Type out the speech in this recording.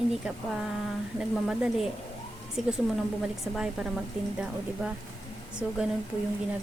Hindi ka pa nagmamadali kasi gusto mo nang bumalik sa bahay para magtinda, o di ba? So ganun po yung ginagawa.